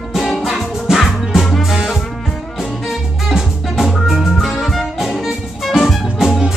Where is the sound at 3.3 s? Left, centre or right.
Centre.